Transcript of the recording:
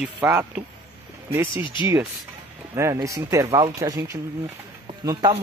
De fato, nesses dias, né, nesse intervalo que a gente não está.